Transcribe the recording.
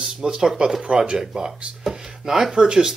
Let's talk about the Project Box. Now, I purchased